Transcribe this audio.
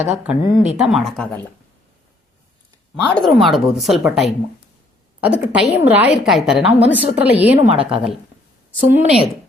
ಖಂಡಿತ ಮಾಡೋಕ್ಕಾಗಲ್ಲ. ಮಾಡಿದ್ರೂ ಮಾಡ್ಬೋದು ಸ್ವಲ್ಪ ಟೈಮು. ಅದಕ್ಕೆ ಟೈಮ್ ರಾಯರು ಕಾಯ್ತಾರೆ. ನಾವು ಮನುಷ್ಯರ ಹತ್ರ ಎಲ್ಲ ಏನೂ ಮಾಡೋಕ್ಕಾಗಲ್ಲ, ಸುಮ್ಮನೆ ಅದು.